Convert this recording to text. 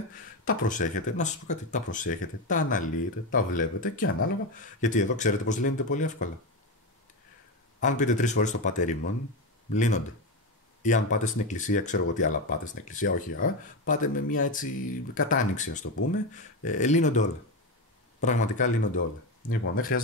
Τα προσέχετε, να σας πω κάτι, τα προσέχετε, τα αναλύετε, τα βλέπετε και ανάλογα, γιατί εδώ ξέρετε πως λύνεται πολύ εύκολα. Αν πείτε 3 φορές το Πάτερ ημών, λύνονται. Ή αν πάτε στην εκκλησία, ξέρω εγώ τι άλλα πάτε στην εκκλησία, όχι, πάτε με μια έτσι κατάνυξη, ας το πούμε, λύνονται όλα. Πραγματικά λύνονται όλα. Λοιπόν, δεν χρειάζεται.